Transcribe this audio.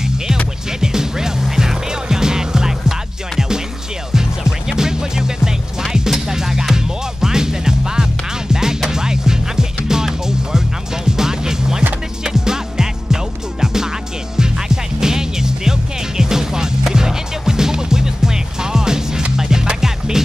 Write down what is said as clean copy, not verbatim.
Here with shit is real, and I be on your ass like bugs on the windshield. So bring your friends, but you can think twice, 'cause I got more rhymes than a 5-pound bag of rice. I'm hitting hard, oh word, I'm gon' rock it. Once the shit drop, that's dough to the pocket. I cut hair and you still can't get no parts. You couldn't deal with school if we was playing cards. But if I got beat,